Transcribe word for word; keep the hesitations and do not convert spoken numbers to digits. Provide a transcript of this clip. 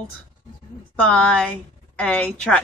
By a tractor.